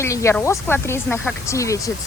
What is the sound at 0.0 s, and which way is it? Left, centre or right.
Speech, centre.